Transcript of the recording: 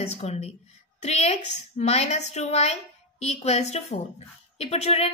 తెలుసుకోండి. 3x minus 2y equals to 4. ఇప్పుడు చూడండి.